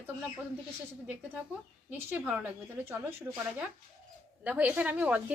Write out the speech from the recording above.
তোমরা প্রথম থেকে শেষ অবধি দেখতে থাকো, নিশ্চয়ই ভালো লাগবে। তাহলে চলো শুরু করা যাক। দেখো, এখানে আমি অর্ধেক।